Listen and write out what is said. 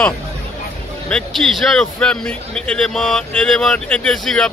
Men kijan yo fè eleman endezirab.